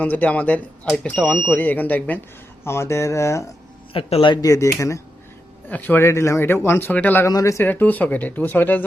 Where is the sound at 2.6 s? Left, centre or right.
Left.